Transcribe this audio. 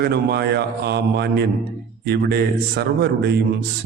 നുമായ ആ മാന്യൻ ഇവിടെ സർവരുടെയും.